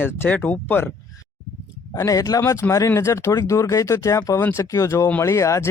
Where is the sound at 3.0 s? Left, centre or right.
Left.